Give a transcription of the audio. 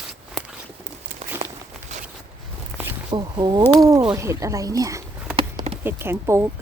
โอ้โห เห็ดอะไรเนี่ย เห็ดแข็งโป๊ก